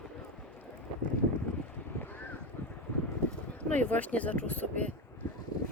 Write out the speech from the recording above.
No i właśnie zaczął sobie.